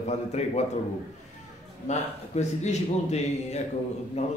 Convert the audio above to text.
Fare 3-4 gol. Ma questi 10 punti, ecco,